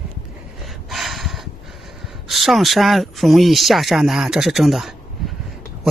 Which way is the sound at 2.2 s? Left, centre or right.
Centre.